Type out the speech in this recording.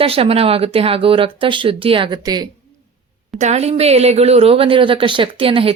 ಶಮನವಾಗುತ್ತೆ ಹಾಗೂ ರಕ್ತ ಶುದ್ಧಿಯಾಗುತ್ತೆ. ದಾಳಿಂಬೆ ಎಲೆಗಳು ರೋಗ ನಿರೋಧಕ ಶಕ್ತಿಯನ್ನು.